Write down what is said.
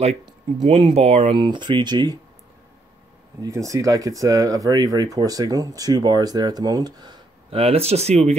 Like one bar on 3G. You can see like it's a very, very poor signal. 2 bars there at the moment. Let's just see what we